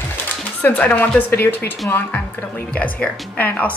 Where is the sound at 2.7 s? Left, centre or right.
Left.